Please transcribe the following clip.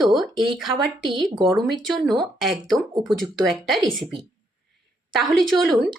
তো এই খাবারটি গরমের জন্য একদম উপযুক্ত একটা রেসিপি। তাহলে চলুন।